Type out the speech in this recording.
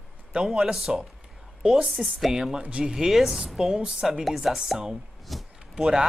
Então, olha só. O sistema de responsabilização por